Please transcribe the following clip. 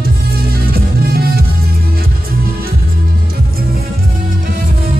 (no speech)